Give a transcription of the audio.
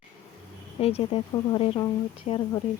এই যে দেখো ঘরে রং হচ্ছে আর ঘরের।